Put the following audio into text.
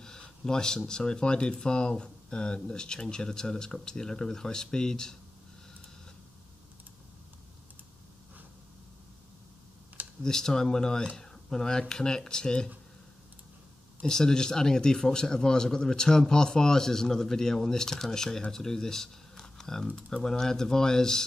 license. So if I did file, let's change editor, let's go up to the Allegro with high speed. This time when I add connect here, instead of just adding a default set of vias, I've got the return path vias. There's another video on this to kind of show you how to do this. But when I add the vias,